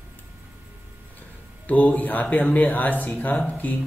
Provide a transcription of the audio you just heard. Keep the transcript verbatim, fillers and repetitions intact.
तो यहाँ पे हमने आज सीखा कि।